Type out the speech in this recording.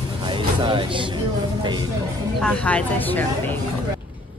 还在选贝果。他还在选贝果。